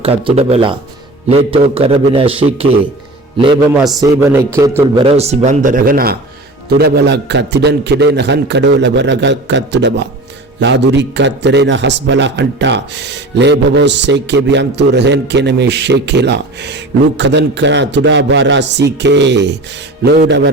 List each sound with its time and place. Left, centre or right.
0.0 s a man's voice: right
3.8 s a man's voice: centre
4.0 s a man's voice: centre
5.0 s a man's voice: right